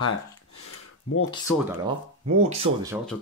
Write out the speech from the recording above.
はい。もう来そうだろ？もう来そうでしょ？ちょっ